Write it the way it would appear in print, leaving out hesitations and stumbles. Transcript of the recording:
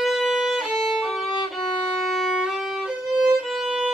(no speech)